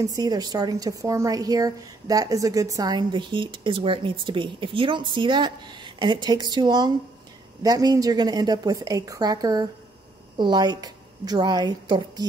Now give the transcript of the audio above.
Can see they're starting to form right here. That is a good sign the heat is where it needs to be. If you don't see that and it takes too long, that means you're going to end up with a cracker-like dry tortilla.